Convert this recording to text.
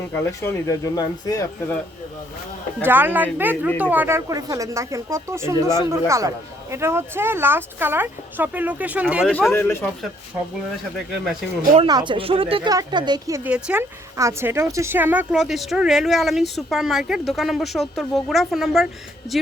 Collection ঈদের জন্য আনছে, আপনারা যার লাগবে দ্রুত অর্ডার করে ফেলেন। দেখেন কত সুন্দর সুন্দর কালার। এটা হচ্ছে লাস্ট কালার। শপের লোকেশন দিয়ে দিব। আমাদের সাথে এলে সবগুলোর সাথে একটা ম্যাচিং ওড়না আছে, শুরুতে তো একটা দেখিয়ে দিয়েছেন। আচ্ছা, এটা হচ্ছে শ্যামা cloth store, railway Alamin super market, দোকান নম্বর 70, বগুড়া, ফোন নম্বর।